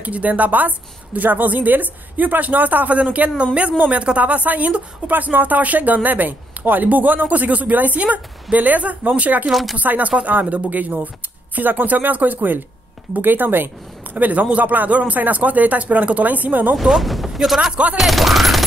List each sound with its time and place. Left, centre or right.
0.0 s a woman's voice: right
5.1 s a woman's voice: right
9.5 s speech: centre
9.8 s a woman's voice: right
16.7 s speech: centre
17.9 s fusillade: centre